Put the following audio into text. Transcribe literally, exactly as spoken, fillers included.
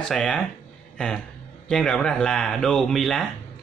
Sẽ à, dang rộng ra là đô mi lá.